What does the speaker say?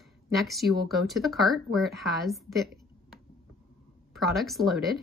Next, you will go to the cart where it has the products loaded.